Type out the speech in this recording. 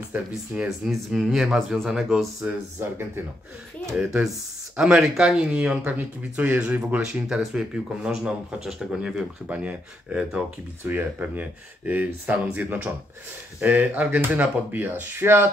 MrBeast nie jest, nic nie ma związanego z Argentyną. To jest Amerykanin i on pewnie kibicuje, jeżeli w ogóle się interesuje piłką nożną, chociaż tego nie wiem, chyba nie, to kibicuje pewnie Stanom Zjednoczonym. Argentyna podbija świat.